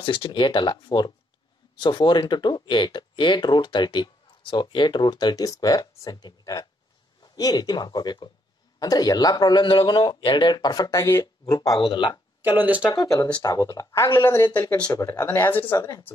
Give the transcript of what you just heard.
16 8 ಅಲ್ಲ, 4. So 4 into 2 8, 8 root 30. So 8 root 30 square centimeter. ಈ ರೀತಿ ಮಾಡ್ಕೋಬೇಕು. ಅಂದ್ರೆ ಎಲ್ಲಾ ಪ್ರಾಬ್ಲಮ್ದೊಳಗೂ ಎರಡೆರಡು ಪರ್ಫೆಕ್ಟ್ ಆಗಿ ಗ್ರೂಪ್ ಆಗೋದಿಲ್ಲ, ಕೆಲವೊಂದಿಷ್ಟು ಹಾಕೋ ಕೆಲವೊಂದಿಷ್ಟು ಆಗೋದಿಲ್ಲ. ಆಗ್ಲಿಲ್ಲ ಅಂದ್ರೆ ಏನ್ ತಲೆ ಕೆಡಿಸ್ಕೋಬೇಡ್ರಿ, ಅದನ್ನ as it is ಅದನ್ನೇ.